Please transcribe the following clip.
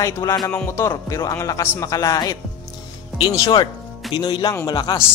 Kahit wala namang motor pero ang lakas makalait. In short, Pinoy lang malakas.